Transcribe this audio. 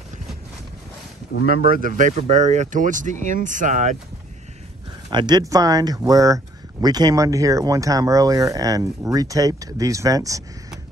Remember the vapor barrier towards the inside. I did find where we came under here at one time earlier and retaped these vents.